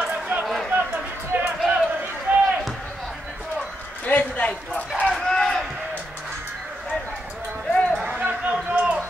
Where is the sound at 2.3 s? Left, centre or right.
Right.